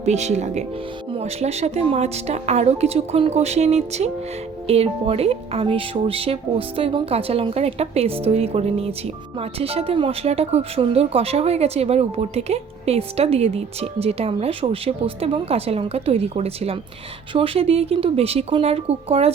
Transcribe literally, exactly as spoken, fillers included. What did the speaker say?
বেশি লাগে। মশলার সাথে মাছটা আরও কিছুক্ষণ কষিয়ে নিচ্ছি। এরপরে আমি সর্ষে, পোস্ত এবং কাঁচা লঙ্কার একটা পেস্ট তৈরি করে নিয়েছি। মাছের সাথে মশলাটা খুব সুন্দর কষা হয়ে গেছে। এবার উপর থেকে পেস্টটা দিয়ে দিচ্ছি, যেটা আমরা সর্ষে, পোস্ত এবং কাঁচা লঙ্কা তৈরি করেছিলাম। সর্ষে দিয়ে কিন্তু বেশিক্ষণ আর কুক করা।